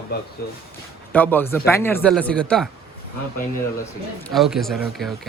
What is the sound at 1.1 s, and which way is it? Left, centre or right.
Speech, centre.